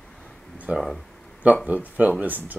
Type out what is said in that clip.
and so on. Not that the film isn't